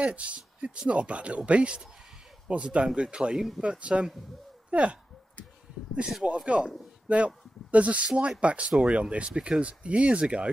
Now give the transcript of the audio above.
It's not a bad little beast. Was a damn good clean, but yeah, this is what I've got. Now, there's a slight backstory on this because years ago,